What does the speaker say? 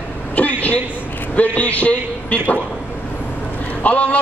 TÜİK'in verdiği şey 1 puan. Alanlar.